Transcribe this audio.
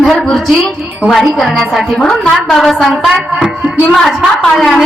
पंढरपूरची वारी करण्यासाठी. म्हणून नाथ बाबा सांगतात की माझ्या पायाने.